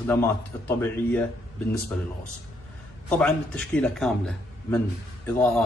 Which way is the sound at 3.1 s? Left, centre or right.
Centre.